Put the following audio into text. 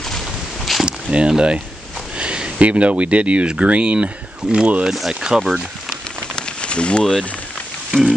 And even though we did use green wood, I covered the wood.